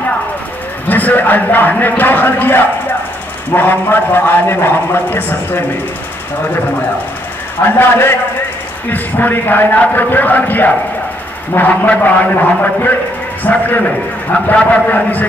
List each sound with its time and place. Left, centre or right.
0.8 s a man's voice: left
7.6 s a man's voice: left
8.9 s a man's voice: left